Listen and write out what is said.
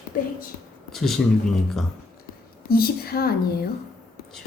빼기. 76이니까. 24 아니에요?